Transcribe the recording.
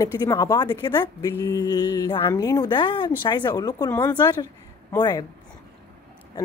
نبتدي مع بعض كده باللي عاملينه ده، مش عايزه أقول لكم المنظر مرعب.